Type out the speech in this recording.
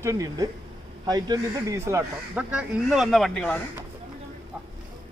20 ഉണ്ട്. i20 ഇത് ഡീസലാട്ടോ. ഇതൊക്കെ ഇന്ന് വന്ന വണ്ടികളാണ്.